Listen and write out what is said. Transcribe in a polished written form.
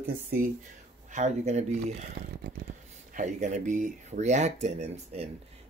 And see how you're gonna be reacting and